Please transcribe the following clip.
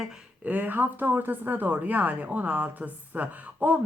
Hafta ortasına doğru, yani 16'sı.